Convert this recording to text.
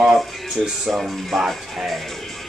Talk to somebody.